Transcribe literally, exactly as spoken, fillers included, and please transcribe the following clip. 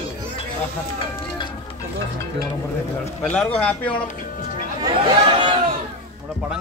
എല്ലാവർക്കും ഹാപ്പി ഓണം. നമ്മുടെ പടം.